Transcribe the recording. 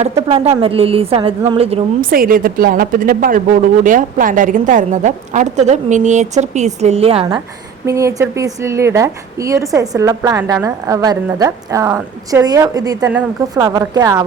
അടുത്ത പ്ലാന്റ് അമർലില്ലീസ് ആണ്. ഇത് നമ്മൾ ഇതിനും സെയിൽ ചെയ്തിട്ടുള്ളതാണ്. അപ്പോൾ ഇതിന്റെ ബൾബോട് കൂടിയ പ്ലാന്റ് ആയിരിക്കും തരുന്നത്. അടുത്തത് മിനിയേച്ചർ പീസ് ലില്ലിയാണ്. മിനിയേച്ചർ പീസ് ലില്ലിയുടെ ഈ ഒരു സൈസിലുള്ള പ്ലാന്റാണ് വരുന്നത്. ചെറിയ ഇതിൽ തന്നെ നമുക്ക് ഫ്ലവറൊക്കെ ആവാം.